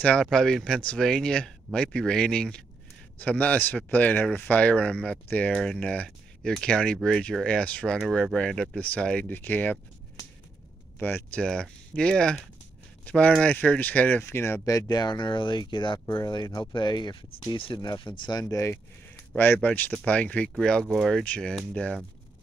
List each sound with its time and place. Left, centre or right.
0.2 s speech: centre
9.3 s speech: left
11.0 s speech: left
11.3 s speech: centre; by 14.2 s left
14.2 s speech: left
14.9 s speech: left
16.3 s speech: left
18.4 s speech: left
19.3 s speech: left; by 20.8 s centre
20.8 s speech: centre
21.2 s speech: centre